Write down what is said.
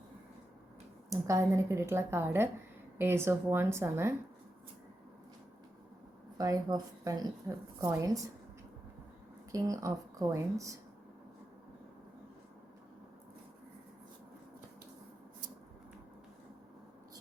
നമുക്ക് ആദ്യം തന്നെ കിട്ടിയിട്ടുള്ള card ace of wands ആണ്. Five of coins, king of coins,